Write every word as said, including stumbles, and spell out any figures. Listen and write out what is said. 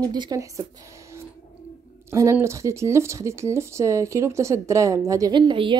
بديت كنحسب. هنا ملي خديت اللفت، خديت اللفت كيلو بثلاثة دراهم، هذه غير العيال.